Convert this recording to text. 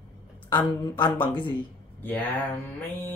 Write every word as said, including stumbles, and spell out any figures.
Ăn ăn bằng cái gì? Dạ mấy.